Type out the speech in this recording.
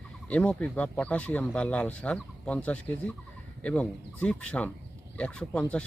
MOP বা potassium বা লাল সার 50 KG এবং জিপসাম 150।